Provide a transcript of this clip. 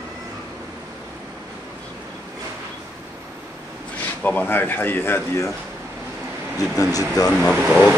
طبعا هاي الحية هادية جدا جدا، ما بتعض.